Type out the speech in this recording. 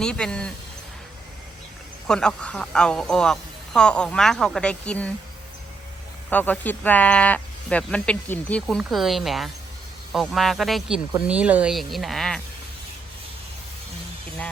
นี่เป็น คนเอาออก พอออกมาเขาก็ได้กลิ่น เขาก็คิดว่าแบบมันเป็นกลิ่นที่คุ้นเคยแหม ออกมาก็ได้กลิ่นคนนี้เลยอย่างนี้นะ กินน้ำ